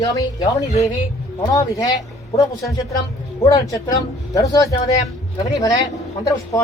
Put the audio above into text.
யாமினி தேவி மனோவித புடபுஷ நட்சத்திரம் கூட நட்சத்திரம் தனுசு கதனி பல மந்திரபுஷ்ப.